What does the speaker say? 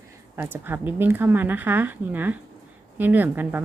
เราจะพับริบบิ้นเข้ามานะคะ นี่นะ ให้เหลื่อมกันประ